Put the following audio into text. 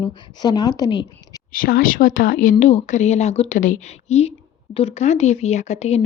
ಸನಾತನಿ, ಶಾಶ್ವತ ಎಂದು ಕರೆಯಲಾಗುತ್ತದೆ. ಈ ದುರ್ಗಾದೇವಿಯ ಕಥೆಯನ್ನು.